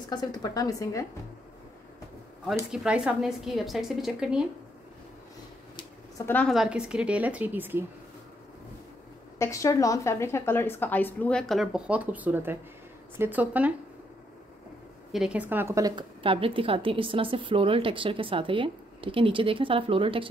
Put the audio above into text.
इसका सिर्फ दुपट्टा मिसिंग है और इसकी प्राइस आपने इसकी वेबसाइट से भी चेक करनी है। 17,000 की इसकी रिटेल है 3 पीस की। Textured lawn fabric है, कलर इसका आइस ब्लू है, कलर बहुत खूबसूरत है। स्लिट्स ओपन है, ये देखें इसका मैं आपको पहले फैब्रिक दिखाती हूँ। इस तरह से फ्लोरल टेक्सचर के साथ है ये, ठीक है। नीचे देखें सारा फ्लोरल टेक्सचर।